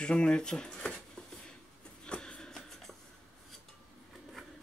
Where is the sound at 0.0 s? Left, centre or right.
Centre.